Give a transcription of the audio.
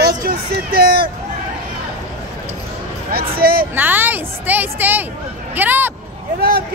Don't just sit there. That's it. Nice. Stay, stay. Get up. Get up.